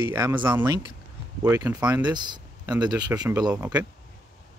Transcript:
The Amazon link where you can find this in the description below, okay?